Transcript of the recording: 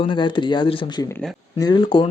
കാര്യത്തിൽ യാതൊരു സംശയവുമില്ല. നിലവിൽ.